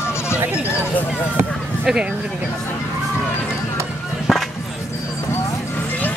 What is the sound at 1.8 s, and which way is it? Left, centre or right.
Speech, centre.